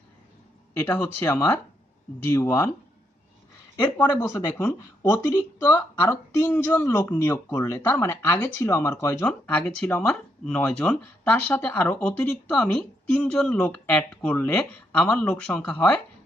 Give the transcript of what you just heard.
এটা হচ্ছে আমার D1। এরপরে বলছে দেখুন অতিরিক্ত আরো 3 জন লোক নিয়োগ করলে, তার মানে আগে ছিল আমার কয়জন, আগে ছিল আমার 9 জন, তার সাথে আরো অতিরিক্ত আমি 3 জন লোক অ্যাড করলে আমার লোক সংখ্যা হয়